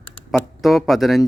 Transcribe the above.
10ഓ 15.